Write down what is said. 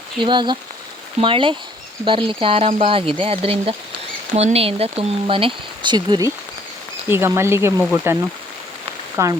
ಇವಾಗ ಮಳೆ ಬರಲಿಕ್ಕೆ ಆರಂಭ ಆಗಿದೆ, ಅದರಿಂದ ಮೊನ್ನೆಯಿಂದ ತುಂಬಾ ಚಿಗುರಿ ಈಗ ಮಲ್ಲಿಗೆ ಮುಗುಟನ್ನು.